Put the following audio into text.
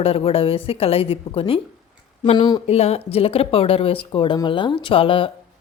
powder కూడా వేసి కలయి తిప్పుకొని మనం ఇలా జీలకర్ర పౌడర్ వేసుకోవడం వల్ల చాలా